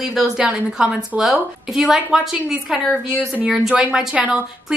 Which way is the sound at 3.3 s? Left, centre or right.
Centre.